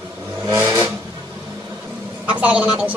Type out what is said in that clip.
Tapos lalagyan na natin siya.